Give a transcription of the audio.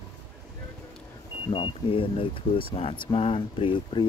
នាំគ្នានៅធ្វើស្មានស្មានព្រាវព្រា។